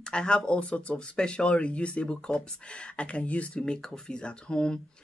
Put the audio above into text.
I have all sorts of special reusable cups I can use to make coffees at home.